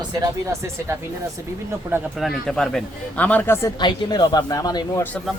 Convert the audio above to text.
সেরাভির আছে, সেটাফিলের আছে, বিভিন্ন প্রোডাক্ট আপনারা নিতে পারবেন। আমার কাছে আইটেমের অভাব নাই। আমার imo WhatsApp number.